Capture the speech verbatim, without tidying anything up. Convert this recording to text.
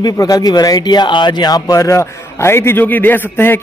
भी प्रकार की वैरायटियां आज यहाँ पर आई थी, जो कि देख सकते हैं।